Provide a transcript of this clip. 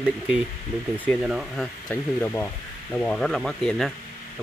Định kỳ bơm thường xuyên cho nó ha, tránh hư đầu bò. Đầu bò rất là mắc tiền nhá.